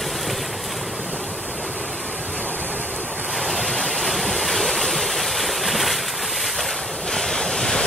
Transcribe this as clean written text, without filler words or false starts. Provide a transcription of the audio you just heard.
(no speech)